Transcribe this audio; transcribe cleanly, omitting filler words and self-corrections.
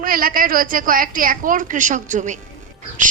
এলাকায় রয়েছে কয়েকটি একর কৃষক জমি।